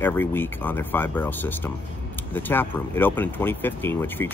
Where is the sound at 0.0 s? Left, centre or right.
Centre.